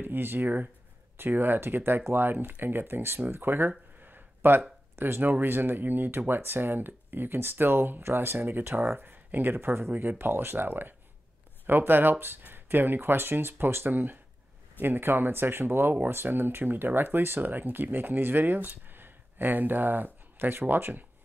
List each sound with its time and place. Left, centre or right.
0.0 s speech: right